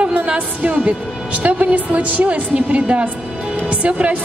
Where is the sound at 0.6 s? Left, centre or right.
Right.